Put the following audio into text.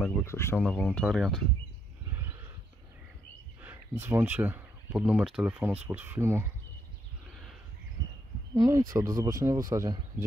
Jakby ktoś chciał na wolontariat, dzwońcie pod numer telefonu spod filmu. No i co, do zobaczenia w osadzie.